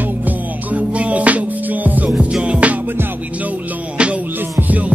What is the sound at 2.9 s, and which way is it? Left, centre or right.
Music, right.